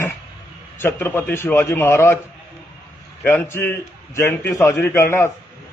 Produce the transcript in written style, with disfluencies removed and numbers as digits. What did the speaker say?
छत्रपती शिवाजी महाराज यांची जयंती साजरी करण्यास.